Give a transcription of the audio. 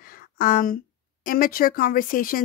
Immature conversation.